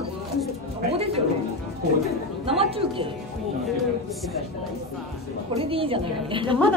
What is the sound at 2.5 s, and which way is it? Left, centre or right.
Speech, centre.